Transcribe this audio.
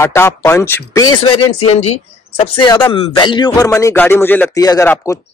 Tata Punch base variant CNG सबसे ज्यादा value for money गाड़ी मुझे लगती है। अगर आपको